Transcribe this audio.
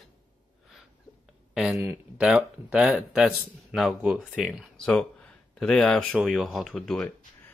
And that's not a good thing. So today I'll show you how to do it.